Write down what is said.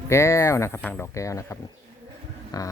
แก้วนะครับพังดอกแก้วนะครับ